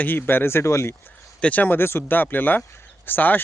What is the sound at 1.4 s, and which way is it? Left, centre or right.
Speech, left.